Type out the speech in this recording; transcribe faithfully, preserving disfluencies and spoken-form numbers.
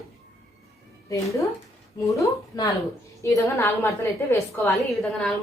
రెండు, మూడు, నాలుగు. ఈ విధంగా నాలుగు మడతలు అయితే వేసుకోవాలి. ఈ విధంగా నాలుగు.